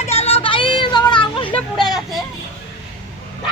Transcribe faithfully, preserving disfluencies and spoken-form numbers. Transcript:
গেল গাইস, আমার আঙুলটা পুড়ে গেছে।